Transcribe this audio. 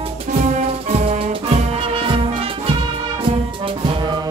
(no speech)